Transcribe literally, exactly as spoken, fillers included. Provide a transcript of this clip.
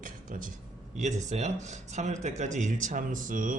이렇게까지 이해됐어요? 삼일 때까지 일차함수.